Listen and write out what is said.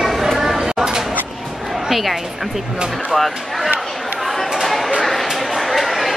Hey guys, I'm taking over the vlog.